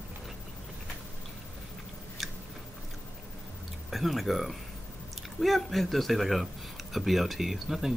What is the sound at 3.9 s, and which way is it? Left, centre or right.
Speech, centre.